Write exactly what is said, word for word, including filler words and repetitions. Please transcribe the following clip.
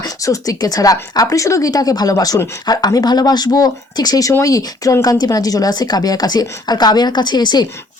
স্বস্তিককে ছাড়া। আপনি শুধু গীতাকে ভালোবাসুন আর আমি ভালোবাসবো। ঠিক সেই সময়ই কিরণকান্তি ব্যানার্জি চলে আসে কাবিয়ার কাছে, আর কাবিয়ার কাছে এসে।